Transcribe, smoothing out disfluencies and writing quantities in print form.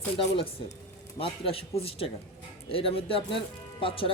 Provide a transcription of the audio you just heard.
XL, double XL, মাত্র 125 টাকা। এটার মধ্যে আপনার 5-6টা।